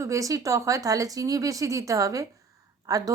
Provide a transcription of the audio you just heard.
বেশি টক হয় তাহলে চিনি বেশি দিতে হবে। আর।